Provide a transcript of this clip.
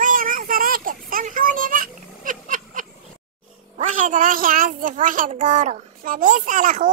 ناقصة راكب، سامحوني بقى. واحد رايح يعزف واحد جاره، فبيسأل اخوه.